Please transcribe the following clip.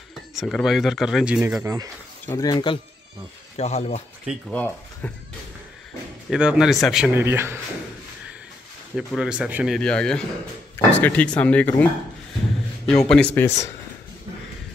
शंकर भाई उधर कर रहे हैं जीने का काम। चौधरी अंकल क्या हाल वाह? ठीक वाह। इधर अपना रिसेप्शन एरिया, ये पूरा रिसेप्शन एरिया आ गया। उसके ठीक सामने एक रूम, ये ओपन स्पेस।